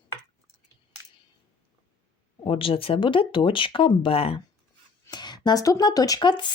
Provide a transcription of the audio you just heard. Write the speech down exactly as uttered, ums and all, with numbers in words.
Отже, це буде точка Б. Наступна точка С.